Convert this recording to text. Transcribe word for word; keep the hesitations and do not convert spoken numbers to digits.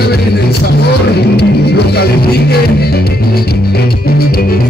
El sabor, lo califiquen.